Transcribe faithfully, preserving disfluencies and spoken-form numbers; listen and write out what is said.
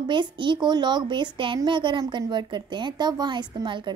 Base ई को log base ten में अगर हम कन्वर्ट करते हैं तब वहाँ इस्तेमाल करते।